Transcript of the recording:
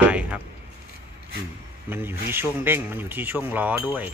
ครับ มันอยู่ที่ช่วงเด้ง มันอยู่ที่ช่วงล้อด้วย